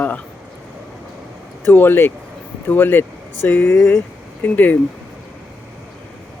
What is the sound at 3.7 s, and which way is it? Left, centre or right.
Speech, left.